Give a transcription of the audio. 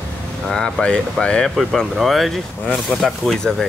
Ah, pra Apple e pra Android. Mano, quanta coisa, velho.